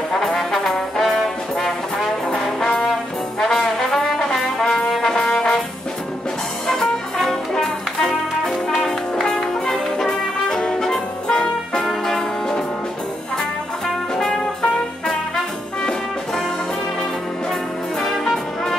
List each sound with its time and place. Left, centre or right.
0.1 s trombone: centre
2.4 s trombone: centre
6.7 s music: centre
10.8 s brass instrument: centre
11.4 s music: centre
14.1 s brass instrument: centre
18.0 s brass instrument: centre